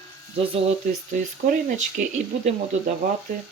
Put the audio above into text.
До золотистої скориночки і будемо додавати.